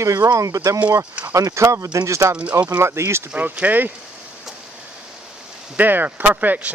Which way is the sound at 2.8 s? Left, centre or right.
Right.